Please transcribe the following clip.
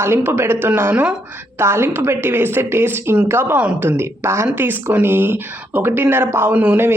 తాలింపు పెడుతున్నాను. తాలింపు పెట్టి వేస్తే టేస్ట్ ఇంకా బాగుంటుంది. ప్యాన్ తీసుకొని 1.5 పావు నూనె.